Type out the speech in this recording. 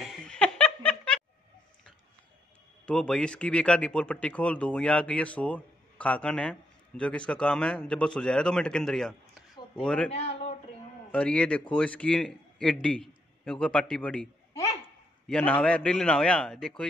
तो भाई इसकी भी एक आधी पोल पट्टी खोल दूँ, या ये सो खाकन है जो कि इसका काम है जब बस हो जाएगा 2 मिनट के अंदर या। और ये देखो इसकी एडी ऊपर पाटी पड़ी, या ना है ड्रिल ना होया। देखो।